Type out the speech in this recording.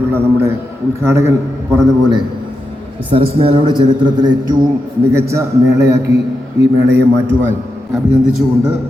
നമ്മുടെ ഉദ്ഘാടകൻ പറഞ്ഞ പോലെ സരസ് മേളയുടെ ചരിത്രത്തിലെ ഏറ്റവും മികച്ച മേളയാക്കി ഈ മേളയെ മാറ്റുവാൻ അഭിനന്ദിച്ചുകൊണ്ട്.